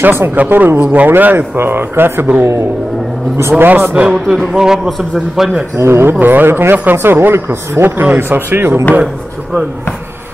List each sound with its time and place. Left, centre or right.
0.0 s speech: right
2.4 s a man's voice: right
3.5 s a man's voice: right
3.9 s a man's voice: centre
5.8 s a man's voice: right
6.2 s speech: right
7.3 s a man's voice: right